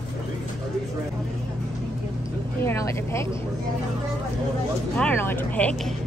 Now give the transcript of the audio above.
You don't know what to pick? I don't know what to pick.